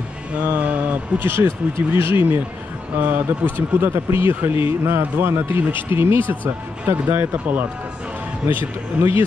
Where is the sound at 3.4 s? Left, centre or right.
Right.